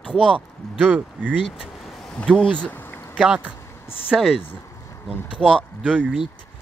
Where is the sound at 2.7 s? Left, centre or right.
Left.